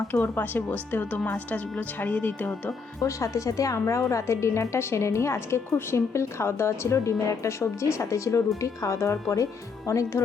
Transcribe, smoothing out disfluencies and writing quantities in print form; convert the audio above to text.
আমাকে ওর পাশে বসতে হতো, মাছ টাছগুলো ছাড়িয়ে দিতে হতো। ওর সাথে সাথে আমরাও রাতের ডিনারটা সেরে নিই। আজকে খুব সিম্পল খাওয়া দাওয়া ছিল, ডিমের একটা সবজি, সাথে ছিল রুটি। খাওয়া দাওয়ার পরে অনেক ধরনের।